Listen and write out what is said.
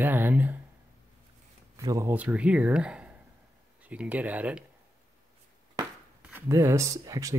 Then drill a hole through here so you can get at it. This actually